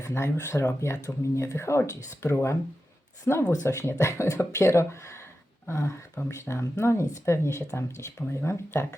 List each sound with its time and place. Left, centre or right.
0.0 s speech: left